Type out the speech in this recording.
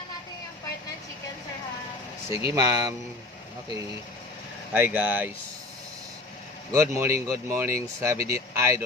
Natin yung part ng chicken, Sir Ham. Sige, ma'am. Okay. Hi guys. Good morning, good morning, sabi ni Idol.